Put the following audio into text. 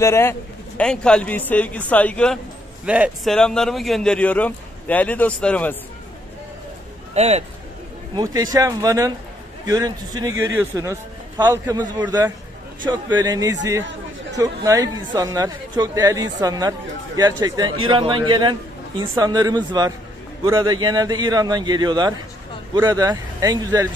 Sizlere en kalbi sevgi, saygı ve selamlarımı gönderiyorum değerli dostlarımız. Evet, muhteşem Van'ın görüntüsünü görüyorsunuz. Halkımız burada çok böyle nezih, çok naif insanlar, çok değerli insanlar. Gerçekten İran'dan gelen insanlarımız var. Burada genelde İran'dan geliyorlar. Burada en güzel bir